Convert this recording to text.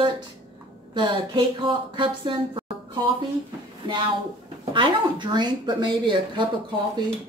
Put the K-Cups in for coffee. Now, I don't drink, but maybe a cup of coffee.